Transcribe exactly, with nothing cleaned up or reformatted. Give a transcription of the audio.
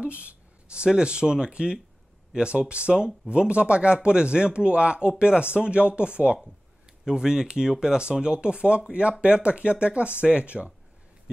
Seleciono aqui essa opção. Vamos apagar, por exemplo, a operação de autofoco. Eu venho aqui em operação de autofoco e aperto aqui a tecla sete, ó.